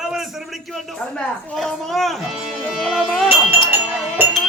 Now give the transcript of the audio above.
அவரை சிறைபிடிக்க வேண்டும். போலாமா? போலாமா? போலாமா?